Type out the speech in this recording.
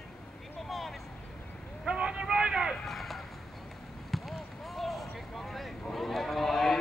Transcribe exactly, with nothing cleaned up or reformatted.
Come on, the Raiders!